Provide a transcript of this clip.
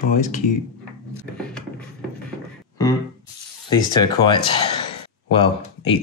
Oh, he's cute. These two are quite, well, eat.